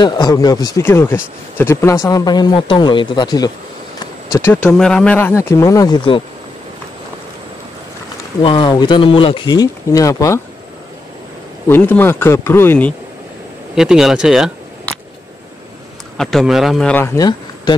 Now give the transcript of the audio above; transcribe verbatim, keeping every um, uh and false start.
Oh, nggak habis pikir loh guys. Jadi penasaran pengen motong loh itu tadi loh. Jadi ada merah-merahnya gimana gitu. Wow, kita nemu lagi. Ini apa? Oh, ini tembaga bro ini. Ya tinggal aja ya. Ada merah-merahnya dan.